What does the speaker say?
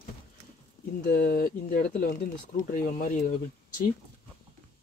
இந்த இடத்துல வந்து இந்த ஸ்க்ரூ ட்ரைவர் மாதிரி இதை வச்சு.